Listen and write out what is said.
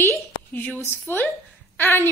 Useful animals.